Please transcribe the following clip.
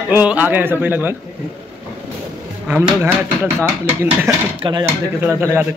वो आ गए हैं सब कोई लगभग। हम लोग हैं टोटल 7, लेकिन कढ़ाई आप देख के थोड़ा सा लगा सकते।